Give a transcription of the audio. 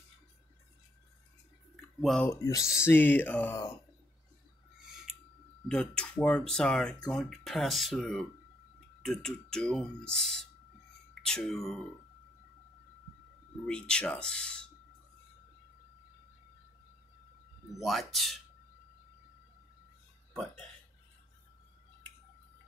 Well, you see, the twerps are going to pass through the dooms to reach us. What? But.